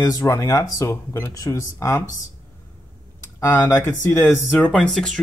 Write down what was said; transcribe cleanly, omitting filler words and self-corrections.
Is running at, so I'm going to choose amps, and I could see there's 0.63